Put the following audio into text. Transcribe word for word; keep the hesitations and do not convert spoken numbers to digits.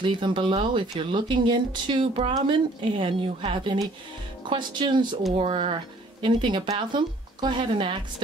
Leave them below. If you're looking into Brahmin and you have any questions or anything about them, go ahead and ask.